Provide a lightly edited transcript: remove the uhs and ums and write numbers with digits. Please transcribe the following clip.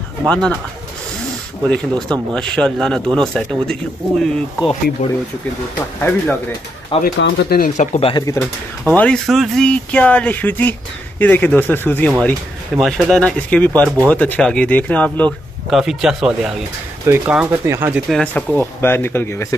मानना ना। वो देखें दोस्तों माशाअल्लाह ना दोनों सेट हैं, वो देखिए काफ़ी बड़े हो चुके हैं दोस्तों, हैवी लग रहे हैं। आप एक काम करते हैं ना, इन सबको बाहर की तरफ। हमारी सूजी क्या हाल है सूजी? ये देखिए दोस्तों सूजी हमारी, ये माशाअल्लाह ना इसके भी पर बहुत अच्छे आ गए, देख रहे हैं आप लोग, काफ़ी चस वाले आ गए। तो एक काम करते हैं, यहाँ जितने हैं सबको बाहर निकल गए वैसे।